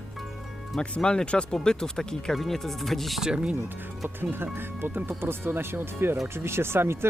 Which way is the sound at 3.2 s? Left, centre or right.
Centre.